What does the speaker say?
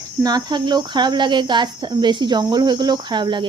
না থাকলেও খারাপ লাগে, গাছ বেশি জঙ্গল হয়ে গেলেও খারাপ লাগে।